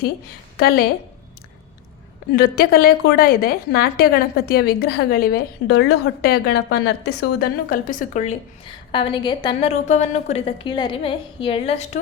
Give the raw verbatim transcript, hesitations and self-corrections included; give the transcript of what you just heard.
ಕಲೆ, ನೃತ್ಯಕಲೆ ಕೂಡ ಇದೆ. ನಾಟ್ಯ ಗಣಪತಿಯ ವಿಗ್ರಹಗಳಿವೆ. ಡೊಳ್ಳು ಹೊಟ್ಟೆಯ ಗಣಪ ನರ್ತಿಸುವುದನ್ನು ಕಲ್ಪಿಸಿಕೊಳ್ಳಿ. ಅವನಿಗೆ ತನ್ನ ರೂಪವನ್ನು ಕುರಿತ ಕೀಳರಿಮೆ ಎಳ್ಳಷ್ಟೂ.